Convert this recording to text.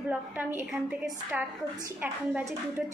ব্লগটা আমি এখান থেকে স্টার্ট করছি। এখন বাজে 2টো।